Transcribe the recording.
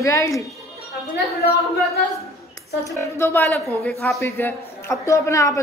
अपने ब्लॉग में तो सच में दो बालक हो गए खा पी के, अब तो अपने आप।